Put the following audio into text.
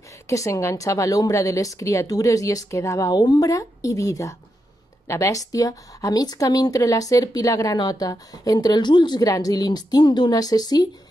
que s'enganxava a l'ombra de les criatures i es quedava ombra i vida. La bèstia, a mig camí entre la serp i la granota, entre els ulls grans i l'instint d'un assassí,